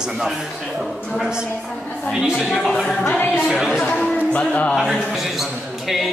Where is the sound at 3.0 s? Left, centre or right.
Left.